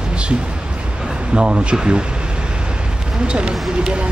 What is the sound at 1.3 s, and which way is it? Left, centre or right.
Speech, right.